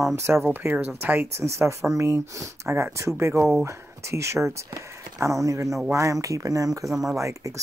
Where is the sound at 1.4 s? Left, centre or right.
Right.